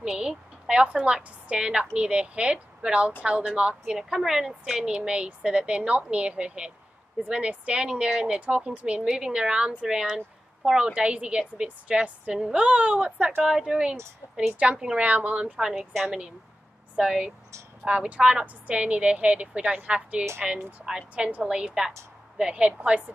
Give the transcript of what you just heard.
Me, they often like to stand up near their head, but I'll tell them, oh, you know, come around and stand near me so that they're not near her head. Because when they're standing there and they're talking to me and moving their arms around, poor old Daisy gets a bit stressed and, oh, what's that guy doing? And he's jumping around while I'm trying to examine him. So we try not to stand near their head if we don't have to, and I tend to leave the head closer.